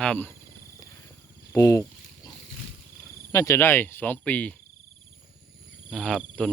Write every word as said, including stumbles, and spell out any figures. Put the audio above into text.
ครับ ปลูก น่าจะได้สองปี นะครับต้น